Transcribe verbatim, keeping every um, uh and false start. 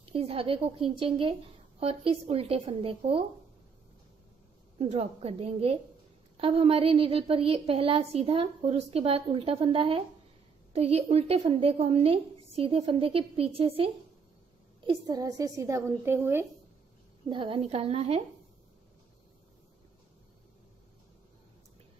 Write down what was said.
इस धागे को खींचेंगे और इस उल्टे फंदे को ड्रॉप कर देंगे। अब हमारे नीडल पर ये पहला सीधा और उसके बाद उल्टा फंदा है, तो ये उल्टे फंदे को हमने सीधे फंदे के पीछे से इस तरह से सीधा बुनते हुए धागा निकालना है।